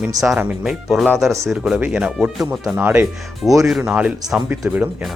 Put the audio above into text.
மின்சாரமின்மை, பொருளாதார சீர்குலைவு என ஒட்டுமொத்த நாடே ஓரிரு நாளில் ஸ்தம்பித்துவிடும் என.